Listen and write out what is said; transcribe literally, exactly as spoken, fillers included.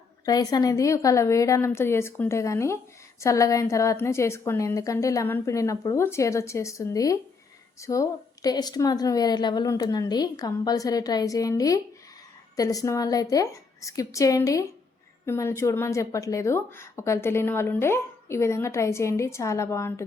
Rice అనేది ఒకవేళ వేడి అన్నంతో చేసుకుంటే కానీ చల్లగా అయిన తర్వాతనే చేసుకోండి, ఎందుకంటే లెమన్ పిండినప్పుడు చేదొచ్చేస్తుంది. సో టేస్ట్ మాత్రం వేరే లెవెల్ ఉంటుందండి. కంపల్సరీ ట్రై చేయండి. తెలిసిన వాళ్ళైతే స్కిప్ చేయండి, మిమ్మల్ని చూడమని చెప్పట్లేదు. ఒకవేళ తెలియని వాళ్ళు ఉంటే ఈ విధంగా ట్రై చేయండి, చాలా బాగుంటుంది.